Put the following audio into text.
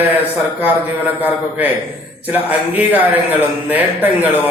സർക്കാർ ജീവനക്കാർക്കൊക്കെ ചില അംഗീകാരങ്ങളും നേട്ടങ്ങളും.